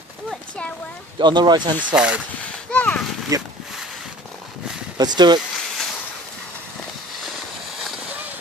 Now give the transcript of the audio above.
Whichever. On the right-hand side. There. Yep. Let's do it.